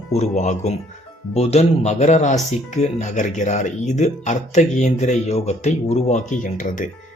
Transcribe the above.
உருவாகும். புதன் மகர ராசிக்கு நகர்கிறார். இது அர்த்தகேந்திர யோகத்தை உருவாக்குகின்றது.